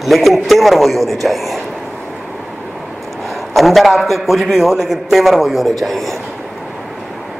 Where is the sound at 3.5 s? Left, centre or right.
Centre.